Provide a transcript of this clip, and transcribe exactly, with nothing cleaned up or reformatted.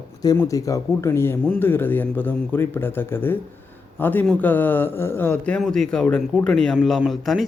தேமுதிக கூட்டணியை முந்துகிறது என்பதும் குறிப்பிடத்தக்கது. அதிமுக தேமுதிகவுடன் கூட்டணி இல்லாமல் தனி.